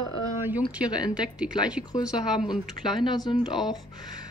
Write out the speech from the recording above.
Jungtiere entdeckt, die gleiche Größe haben und kleiner sind auch.